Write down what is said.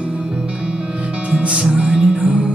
Then signing off.